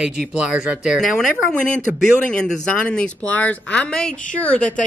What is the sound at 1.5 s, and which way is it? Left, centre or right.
Speech, centre.